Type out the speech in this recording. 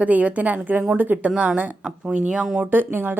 ദൈവത്തിന്റെ അനുഗ്രഹം കൊണ്ട് കിട്ടുന്നതാണ്. അപ്പോൾ ഇനിയും അങ്ങോട്ട് നിങ്ങളുടെ